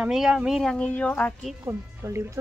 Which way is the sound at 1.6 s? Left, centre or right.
Centre.